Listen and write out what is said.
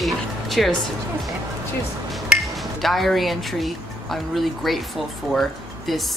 Cheers. Cheers, babe. Cheers. Diary entry. I'm really grateful for this.